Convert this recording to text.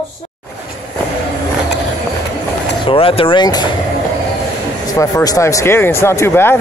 So we're at the rink. It's my first time skating. It's not too bad.